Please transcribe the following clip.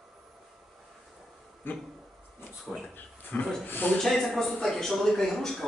Ну, схоже. Получається просто так, якщо велика игрушка,